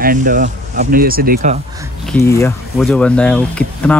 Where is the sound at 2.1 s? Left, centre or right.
Centre.